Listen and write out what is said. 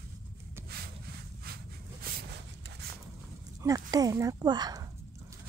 หนักแต๊หนักว่า